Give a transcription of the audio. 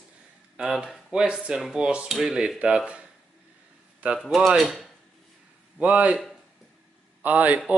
And question was really that why I